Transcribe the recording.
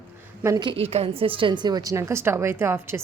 మనకి ఈ కన్సిస్టెన్సీ వచ్చినాక స్టవ్ అయితే ఆఫ్ చేసి.